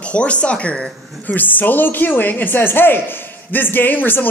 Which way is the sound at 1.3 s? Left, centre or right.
Left.